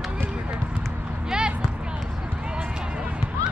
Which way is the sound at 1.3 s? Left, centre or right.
Centre.